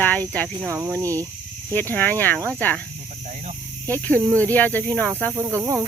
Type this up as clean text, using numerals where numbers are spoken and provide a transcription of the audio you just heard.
ตายจ้ะพี่น้องมื้อนี้เฮ็ดหาอย่างเนาะจ้ะ บ่ปานใดเนาะ เฮ็ดขึ้นมือเดียวจ้ะพี่น้องซาฝนก็งง